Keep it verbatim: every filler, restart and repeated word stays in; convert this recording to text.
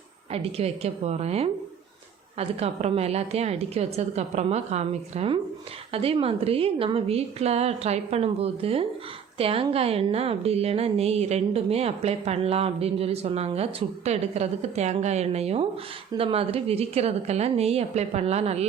அடுக்கி வைக்க போகிறேன். அதுக்கப்புறமா எல்லாத்தையும் அடுக்கி வச்சதுக்கப்புறமா காமிக்கிறேன். அதே மாதிரி நம்ம வீட்டில் ட்ரை பண்ணும்போது தேங்காய் எண்ணெய் அப்படி இல்லைன்னா நெய் ரெண்டுமே அப்ளை பண்ணலாம் அப்படின்னு சொல்லி சொன்னாங்க. சுட்டு எடுக்கிறதுக்கு தேங்காய் எண்ணெயும் இந்த மாதிரி விரிக்கிறதுக்கெல்லாம் நெய் அப்ளை பண்ணலாம். நல்லா.